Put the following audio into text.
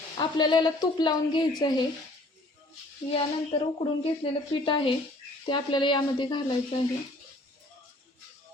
आपल्याला याला तूप लावून घ्यायचं आहे. यानंतर उकडून घेतलेलं पीठ आहे ते आपल्याला यामध्ये घालायचं आहे.